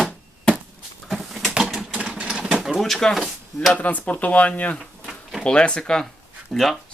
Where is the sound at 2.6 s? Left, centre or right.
Centre.